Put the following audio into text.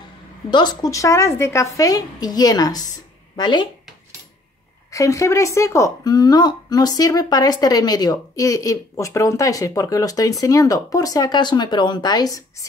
2 cucharas de café llenas, ¿vale? Jengibre seco no nos sirve para este remedio. Y os preguntáis por qué lo estoy enseñando. Por si acaso me preguntáis.